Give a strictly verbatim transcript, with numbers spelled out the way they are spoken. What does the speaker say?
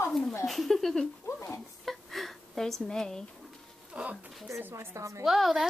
There's May. Oh, there's, there's my stomach. Whoa, that.